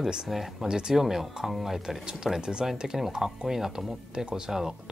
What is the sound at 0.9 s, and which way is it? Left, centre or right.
Speech, centre.